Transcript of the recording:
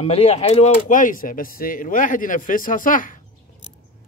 عملية حلوة وكويسة، بس الواحد ينفذها صح.